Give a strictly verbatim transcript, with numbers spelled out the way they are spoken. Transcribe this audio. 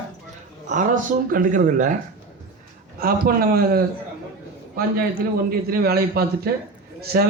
அரசும் கண்டுக்கிறது இல்லை. அப்போ நம்ம பஞ்சாயத்துலேயும் ஒன்றியத்துலேயும் வேலையை பார்த்துட்டு சேவை.